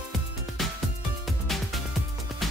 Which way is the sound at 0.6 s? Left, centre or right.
Centre.